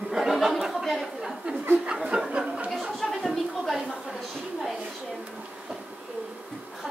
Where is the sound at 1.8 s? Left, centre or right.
Right.